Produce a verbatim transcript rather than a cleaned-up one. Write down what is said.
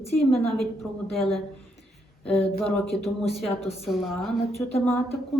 Ми навіть проводили два роки тому свято села на цю тематику.